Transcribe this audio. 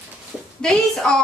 These are